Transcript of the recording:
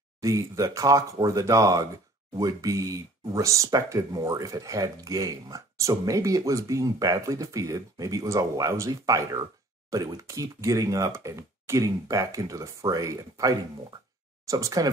The cock or the dog would be respected more if it had game. So maybe it was being badly defeated, maybe it was a lousy fighter, but it would keep getting up and getting back into the fray and fighting more. So it was kind of